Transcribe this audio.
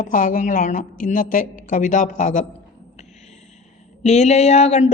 ഭാഗങ്ങളാണ് ഇന്നത്തെ കവിതാഭാഗം. ലീലയാ കണ്ടു.